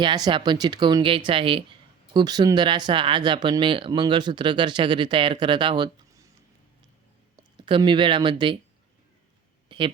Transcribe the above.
हे असे आपण चिटकवून घ्यायचं आहे. खूप सुंदर असा आज आपण मंगळसूत्र घरच्या घरी तयार करत आहोत कमी वेळामध्ये. हे.